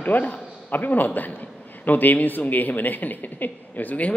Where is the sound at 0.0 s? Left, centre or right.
Left.